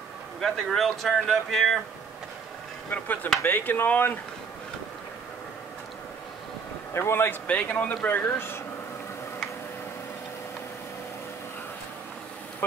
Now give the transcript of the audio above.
We got the grill turned up here. I'm gonna put some bacon on. Everyone likes bacon on the burgers. Put